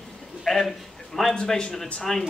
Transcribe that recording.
My observation at the time